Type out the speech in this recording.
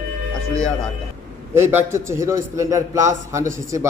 Ashulia, Dhaka. এই বাইকটি হচ্ছে hero Splendor plus 100 CC.